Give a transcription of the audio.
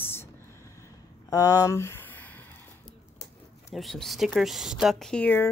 There's some stickers stuck here.